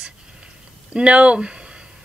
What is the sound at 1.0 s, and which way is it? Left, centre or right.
Speech, right.